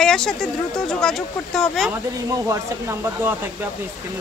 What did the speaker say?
ভাইয়ার সাথে দ্রুত যোগাযোগ করতে হবে। আমাদের imo WhatsApp number দেওয়া থাকবে, আপনি স্ক্রিনে।